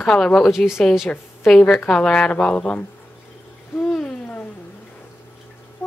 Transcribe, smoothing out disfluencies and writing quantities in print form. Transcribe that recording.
Color, what would you say is your favorite color out of all of them?